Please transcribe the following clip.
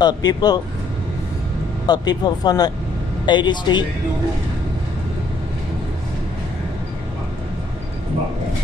People from the 80th Street.